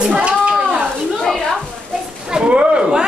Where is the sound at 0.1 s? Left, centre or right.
Right.